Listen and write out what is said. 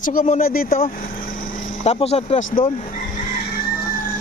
Pasok ka muna dito. Tapos atras doon.